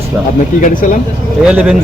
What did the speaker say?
আপনি কি গাড়ি চালান? 11।